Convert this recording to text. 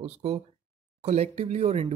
उसको कलेक्टिवली और।